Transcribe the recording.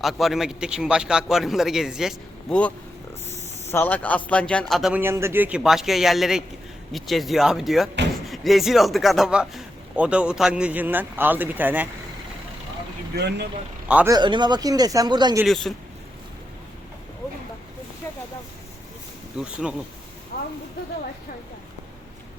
Akvaryuma gittik. Şimdi başka akvaryumları gezeceğiz. Bu salak Aslancan adamın yanında diyor ki başka yerlere gideceğiz diyor abi diyor. Rezil olduk adama. O da utancından aldı bir tane. Abicim bir önüne bak. Abi önüme bakayım da sen buradan geliyorsun. Oğlum bak konuşacak adam. Dursun oğlum. Ama burada da var kanka.